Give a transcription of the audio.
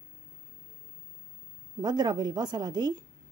بضرب البصلة دي.